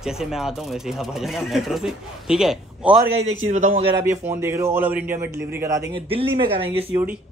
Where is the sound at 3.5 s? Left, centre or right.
Right.